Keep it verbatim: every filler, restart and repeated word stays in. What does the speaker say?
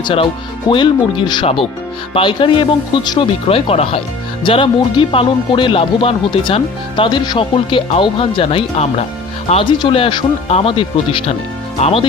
এছাড়াও কোয়েল মুরগির শাবক পাইকারি এবং খুচরো বিক্রয় করা হয়। যারা মুরগি পালন করে লাভবান হতে চান, তাদের সকলকে আহ্বান জানাই আমরা, আজই চলে আসুন আমাদের প্রতিষ্ঠানে। আমাদের।